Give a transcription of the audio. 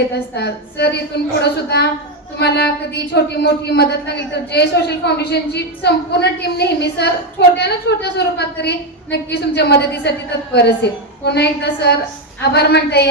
देत असतात. सर, इथून पुढे सुद्धा तुम्हाला कधी छोटी मोठी मदत लागली तर जय सोशल फाउंडेशनची संपूर्ण टीम नेहमी सर छोट्या ना छोट्या स्वरूपात तरी नक्कीच तुमच्या मदतीसाठी तत्पर असेल. पुन्हा एकदा सर आभार मानता.